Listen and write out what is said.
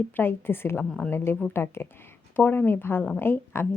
চিপড়াইতেছিলাম মানে লেবুটাকে। পরে আমি ভাবলাম এই আমি।